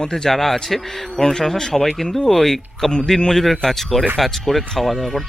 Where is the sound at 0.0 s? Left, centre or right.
Centre.